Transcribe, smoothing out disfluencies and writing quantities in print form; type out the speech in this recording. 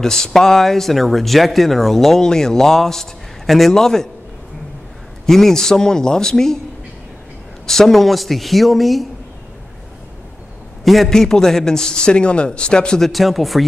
Despised and are rejected and are lonely and lost, and they love it. You mean someone loves me? Someone wants to heal me? You had people that had been sitting on the steps of the temple for